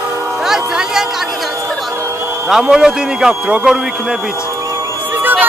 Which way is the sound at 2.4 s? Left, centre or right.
Centre.